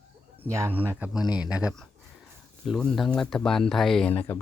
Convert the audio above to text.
อย่างนะครับมื้อนี้นะครับ ลุ้นทั้งรัฐบาลไทยนะครับ